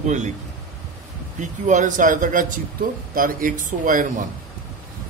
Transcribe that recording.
করে লিখি। PQRS আয়তাকার চিত্র, তার এক্স ও ওয়াই এর মান।